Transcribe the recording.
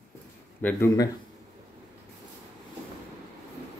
Bedroom में।